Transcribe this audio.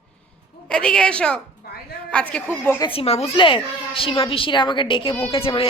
এদিকে এসো। আজকে খুব বকেছি মা, বুঝলে? সীমা পিসিরা আমাকে ডেকে বকেছে, মানে।